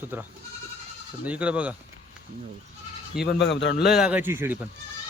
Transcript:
सुत्रा. तर इकडे बघा, ही पण बघा मित्रांनो, लय लागायची शेळी पण.